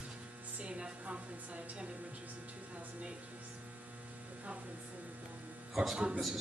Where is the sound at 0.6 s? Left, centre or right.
Right.